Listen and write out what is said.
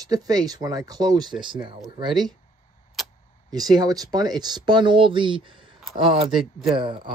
The face when I close this now. Ready? You see how it spun? It spun all the